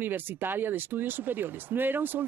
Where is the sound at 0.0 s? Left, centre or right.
Right.